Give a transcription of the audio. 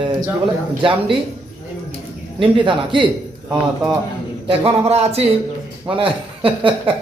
কি বলে, জামডি নিমডি থানা কি? হ্যাঁ, তো এখন আমরা আছি মানে।